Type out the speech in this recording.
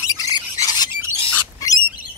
(no speech)